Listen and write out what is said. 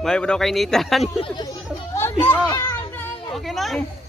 May daw kay Nathan. Okay na?